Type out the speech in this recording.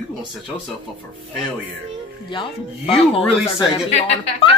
You gonna set yourself up for failure. Y'all You really set be on fire.